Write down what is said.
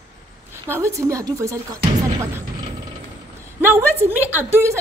Na wetin me I do for inside the quarter? Na wetin me I do inside?